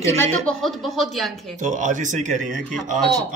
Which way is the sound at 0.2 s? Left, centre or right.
Centre.